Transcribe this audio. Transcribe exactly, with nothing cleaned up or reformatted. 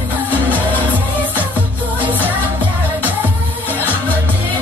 Taste of a poison paradise.